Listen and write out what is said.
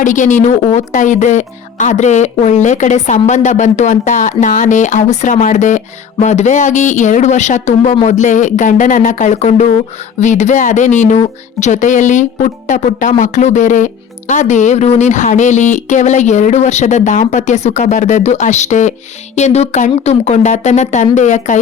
ಅಡಿಗೆ ನೀನು ಓದ್ತಾ ಇದ್ರೆ, ಆದ್ರೆ ಒಳ್ಳೆ ಕಡೆ ಸಂಬಂಧ ಬಂತು ಅಂತ ನಾನೇ ಅವಸರ ಮಾಡಿದೆ. ಮದುವೆ ಆಗಿ 2 ವರ್ಷ ತುಂಬ ಮೊದಲೇ ಗಂಡನನ್ನ ಕಳ್ಕೊಂಡು ವಿಧವೆ ಆದೆ ನೀನು. ಜೊತೆಯಲ್ಲಿ ಪುಟ್ಟ ಪುಟ್ಟ ಮಕ್ಕಳು ಬೇರೆ. ಆ ದೇವ್ರು ನಿನ್ ಹಣೆಲಿ ಕೇವಲ 2 ವರ್ಷದ ದಾಂಪತ್ಯ ಸುಖ ಬರ್ದದ್ದು ಅಷ್ಟೇ ಎಂದು ಕಣ್ ತುಂಬಿಕೊಂಡ ತನ್ನ ತಂದೆಯ ಕೈ.